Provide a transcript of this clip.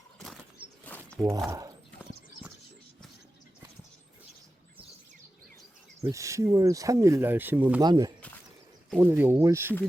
와. 10월 3일 날 심은 마늘. 오늘이 5월 10일.